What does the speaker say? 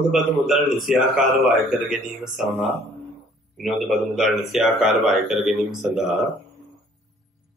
බදු මුදල් නිසියාකාරව අය කර ගැනීම සහ විනෝද බදු මුදල් නිසියාකාරව අය කර ගැනීම සඳහා.